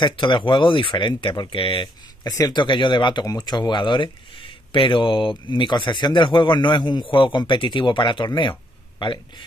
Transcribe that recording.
Concepto de juego diferente, porque es cierto que yo debato con muchos jugadores, pero mi concepción del juego no es un juego competitivo para torneos, ¿vale?